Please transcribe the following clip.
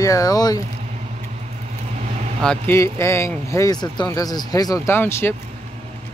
Día de hoy, aquí en Hazleton, this is Hazleton Township.